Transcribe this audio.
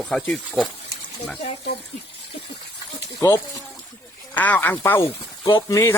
เขาชื่อกบ นะ กบ อ้าว อั่งเปา กบมี